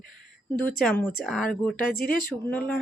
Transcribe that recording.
2 চামচ, আর গোটা জিরে, শুকনো লঙ্কা।